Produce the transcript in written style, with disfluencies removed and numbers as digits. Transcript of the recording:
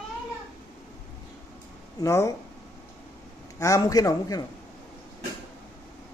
নাও, হ্যাঁ, মুখে নাও, মুখে নাও।